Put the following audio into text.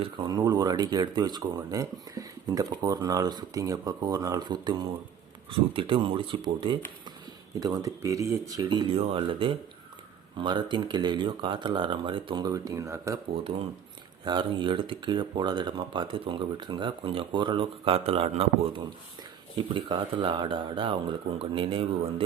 நூல் ஒரு அடிக்கு எடுத்து வச்சுக்கோங்கன்னு இந்த பக்கம் ஒரு 4 சுற்றி, இங்கே பக்கம் ஒரு 4 சுற்றி சுற்றிட்டு முடிச்சு போட்டு இதை வந்து பெரிய செடியிலையோ அல்லது மரத்தின் கிளையிலையோ காற்றுல ஆடுற மாதிரி தொங்க விட்டிங்கனாக்கா போதும். யாரும் எடுத்து கீழே போடாத இடமா பார்த்து தொங்க விட்டுருங்க. கொஞ்சம் ஓரளவுக்கு காற்றுல ஆடினா போதும். இப்படி காற்றுல ஆட ஆட அவங்களுக்கு உங்கள் நினைவு வந்து.